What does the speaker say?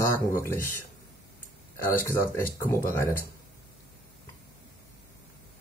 Tagen wirklich, ehrlich gesagt, echt Kummer bereitet.